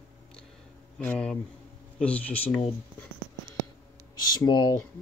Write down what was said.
This is just an old small